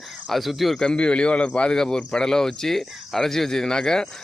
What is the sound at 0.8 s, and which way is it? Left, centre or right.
Speech, left.